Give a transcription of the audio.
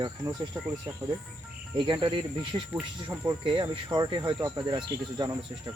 দেখানোর চেষ্টা করেছি আপনাদের। এই গ্যান্ডারির বিশেষ বৈশিষ্ট্য সম্পর্কে আমি শর্টে হয়তো আপনাদের আজকে কিছু জানানোর চেষ্টা।